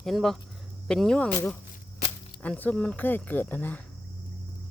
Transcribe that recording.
เห็นบ่เป็นย่วงอยู่ อันซุ่มมันเคยเกิดนะ